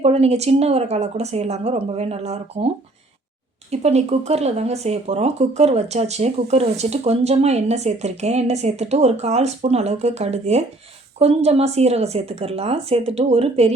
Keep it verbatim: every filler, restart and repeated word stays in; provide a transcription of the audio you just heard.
போல் நீங்கள் சின்ன அவரைக்காயில் கூட செய்யலாங்க, ரொம்பவே நல்லாயிருக்கும். இப்போ நீ குக்கரில் தாங்க செய்ய போகிறோம். குக்கர் வச்சாச்சு. குக்கர் வச்சுட்டு கொஞ்சமாக எண்ணெய் சேர்த்துருக்கேன். எண்ணெய் சேர்த்துட்டு ஒரு கால் ஸ்பூன் அளவுக்கு கடுகு, கொஞ்சமாக சீரகம் சேர்த்துக்கிறலாம். சேர்த்துட்டு ஒரு பெரிய